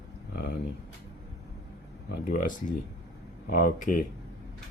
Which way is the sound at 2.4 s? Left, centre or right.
Left.